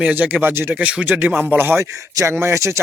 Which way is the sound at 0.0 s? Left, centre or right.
Right.